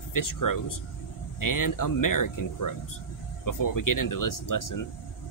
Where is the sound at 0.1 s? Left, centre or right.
Left.